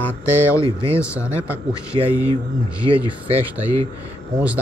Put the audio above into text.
Até Olivença, né, para curtir aí um dia de festa aí com os da